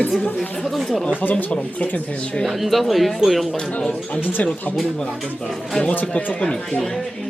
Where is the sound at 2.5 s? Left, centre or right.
Centre.